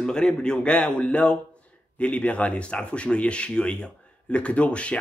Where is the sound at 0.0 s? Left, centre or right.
Centre.